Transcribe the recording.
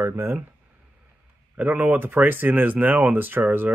Man. I don't know what the pricing is now on this Charizard.